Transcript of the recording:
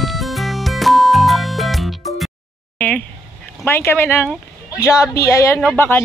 Kumain kami ng Jollibee. Ayan, no, baka.